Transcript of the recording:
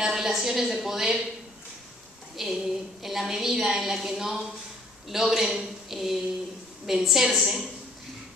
Las relaciones de poder, en la medida en la que no logren vencerse,